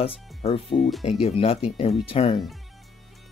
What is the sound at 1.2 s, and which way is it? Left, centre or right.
Speech, centre.